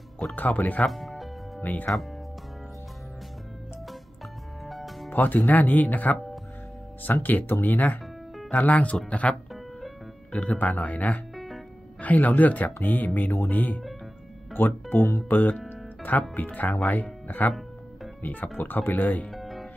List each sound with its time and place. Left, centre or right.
0.4 s speech: left
0.8 s music: centre
1.6 s speech: left
4.6 s music: centre
5.1 s speech: left
7.2 s speech: left
9.5 s music: centre
10.4 s speech: left
11.3 s music: centre
12.0 s speech: left
14.5 s speech: left
16.0 s speech: left
18.6 s speech: left
19.3 s music: centre